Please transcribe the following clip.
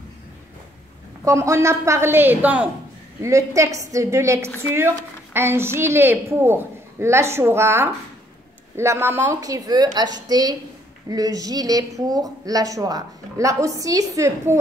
Comme on a parlé dans le texte de lecture, un gilet pour l'Achoura, la maman qui veut acheter le gilet pour l'Achoura. Là aussi, ce